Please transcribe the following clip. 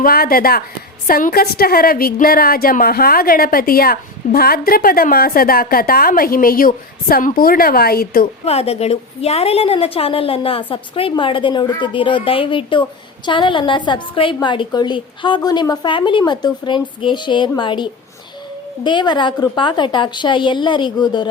ಸಂವಾದದ ಸಂಕಷ್ಟಹರ ವಿಘ್ನರಾಜ ಮಹಾಗಣಪತಿಯ ಭಾದ್ರಪದ ಮಾಸದ ಕಥಾಮಹಿಮೆಯು ಸಂಪೂರ್ಣವಾಯಿತು. ವಾದಗಳು. ಯಾರೆಲ್ಲ ನನ್ನ ಚಾನಲನ್ನು ಸಬ್ಸ್ಕ್ರೈಬ್ ಮಾಡದೆ ನೋಡುತ್ತಿದ್ದೀರೋ, ದಯವಿಟ್ಟು ಚಾನಲನ್ನು ಸಬ್ಸ್ಕ್ರೈಬ್ ಮಾಡಿಕೊಳ್ಳಿ ಹಾಗೂ ನಿಮ್ಮ ಫ್ಯಾಮಿಲಿ ಮತ್ತು ಫ್ರೆಂಡ್ಸ್ಗೆ ಶೇರ್ ಮಾಡಿ. ದೇವರ ಕೃಪಾ ಕಟಾಕ್ಷ ಎಲ್ಲರಿಗೂ ದೊರ.